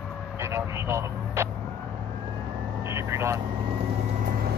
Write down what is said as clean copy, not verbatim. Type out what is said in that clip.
You know, just on CP9.